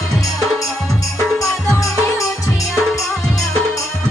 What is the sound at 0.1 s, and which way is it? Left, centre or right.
Music, left.